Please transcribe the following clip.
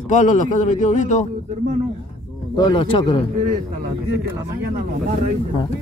Palo, la casa de mi tío Vito. Toda la chacra. Hasta las 10 de la mañana lo amarra.